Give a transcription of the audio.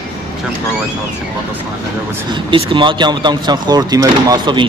Չեմ կարող այդ հարցին պատասխանել, ներողություն։ Իսկ ՄԱԿ-ի անվտանգության խորհուրդ դիմելու մասով։